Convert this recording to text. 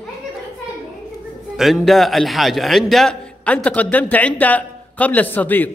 عند الحاجة، عند، أنت قدمت عند قبل الصديق.